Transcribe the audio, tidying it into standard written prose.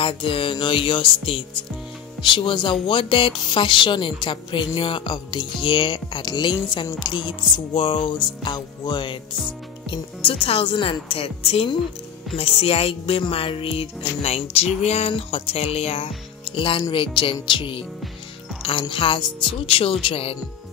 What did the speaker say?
Ibadan, Oyo State. She was awarded Fashion Entrepreneur of the Year at Links and Glitz World Awards. In 2013, Mercy Aigbe married a Nigerian hotelier, Lanre Gentry, and has two children.